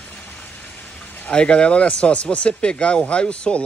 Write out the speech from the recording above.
Aí, galera, olha só, se você pegar o raio solar